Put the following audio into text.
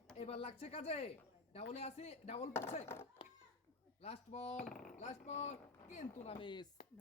এবার লাগছে কাজে, ডাবলে আসি, ডাবল পড়ছে। লাস্ট বল, লাস্ট বল, কিন্তু না, মিস।